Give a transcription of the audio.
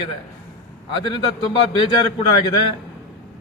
ಅದರಿಂದ ತುಂಬ ಬೇಜಾರು ಕೂಡ ಆಗಿದೆ.